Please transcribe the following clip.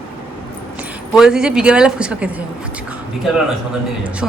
বলছি যে বিকেলবেলা ফুচকা খেতে যাবো, ফুচকা। বিকালবেলা নয়, সন্ধ্যার দিকে যাবো।